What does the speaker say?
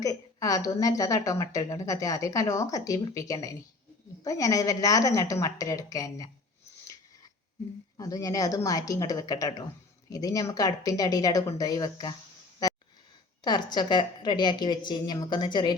അതൊന്നും നല്ലതാട്ടോ മട്ടലിനോട് കത്തി. ആദ്യം കലോ കത്തി പിടിപ്പിക്കണ്ട ഇനി. ഇപ്പം ഞാനത് വല്ലാതെ അങ്ങോട്ട് മട്ടലെടുക്കാനില്ല. അത് ഞാൻ അത് മാറ്റി ഇങ്ങോട്ട് വെക്കട്ടെ കേട്ടോ. ഇത് നമുക്ക് അടുപ്പിന്റെ അടിയിലവിടെ കൊണ്ടുപോയി വെക്കാം. തറച്ചൊക്കെ റെഡിയാക്കി വെച്ച് നമുക്കൊന്ന് ചെറിയ.